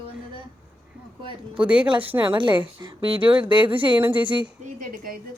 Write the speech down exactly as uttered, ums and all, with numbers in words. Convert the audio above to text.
വന്നത് നോക്കുമായിരുന്നു. പുതിയ കളക്ഷനാണല്ലേ? വീഡിയോ ഏത് ചെയ്യണം ചേച്ചി? ഇതെടുക്കാം, ഇത്.